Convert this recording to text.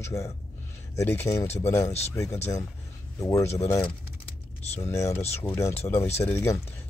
Witchcraft. That they came unto Balaam and spake unto him the words of Balaam. So now let's scroll down to 11. He said it again.